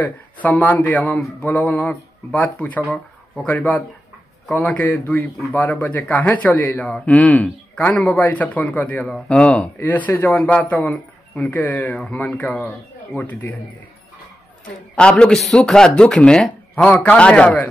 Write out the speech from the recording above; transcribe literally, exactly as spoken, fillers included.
सम्मान दिहलन, बोलौलन, बात पूछलन। ओकर बाद कहलन कि दुई बारह बजे काहे चले अइल, हम्म कान मोबाइल से फोन कर दियल। हाँ। ऐसे जवन बात तवन उनके हमन का वोट दिहलिए। आप लोग के सुख आ दुख में हाँ, काम आ जा। आवेला।